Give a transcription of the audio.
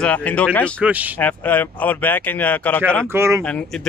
Hindu Kush, our back in Karakoram, and